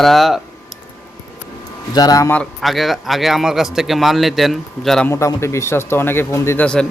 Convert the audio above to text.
যারা আমার আগে আগে আমার কাছ থেকে মাল নিতেন, যারা মোটামুটি বিশ্বস্ত, অনেকে ফোন দিতেছেন।